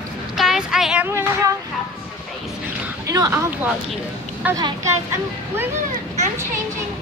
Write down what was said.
Guys, I am gonna have your face. You know what? I'll vlog you. Okay, guys, I'm changing.